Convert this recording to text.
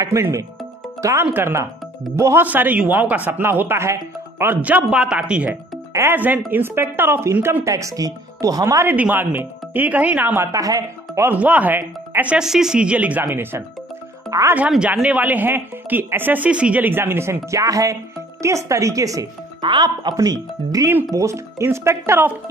Department में काम करना बहुत सारे युवाओं का सपना होता है और जब बात आती है as an inspector of income tax की, तो हमारे दिमाग में एक ही नाम आता है और वह है SSC CGL examination. आज हम जानने वाले हैं कि SSC CGL examination क्या है, किस तरीके से आप अपनी dream post inspector of